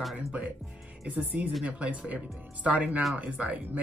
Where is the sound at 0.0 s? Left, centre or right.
Centre.